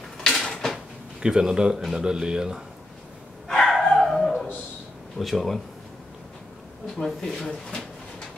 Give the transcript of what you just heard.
Give another layer lah. What you want? Where's my tape?